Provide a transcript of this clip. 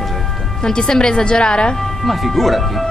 Cosetta. Non ti sembra esagerare? Ma figurati.